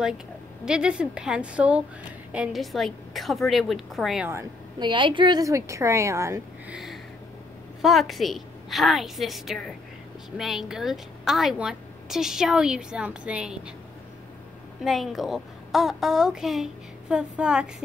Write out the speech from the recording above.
Like, did this in pencil and just like covered it with crayon. Like, I drew this with crayon. Foxy, hi, sister Mangle. I want to show you something. Mangle, okay. For Foxy.